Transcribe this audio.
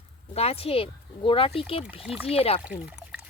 গাছের গোড়াটিকে ভিজিয়ে রাখুন।